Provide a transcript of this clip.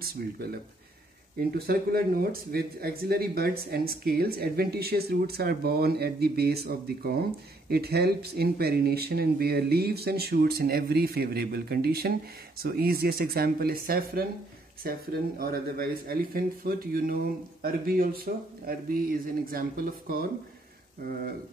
Will develop into circular nodes with axillary buds and scales. Adventitious roots are born at the base of the corm. It helps in perennation and bear leaves and shoots in every favorable condition. So easiest example is saffron. Saffron or otherwise elephant foot. You know Arbi also. Arbi is an example of corm.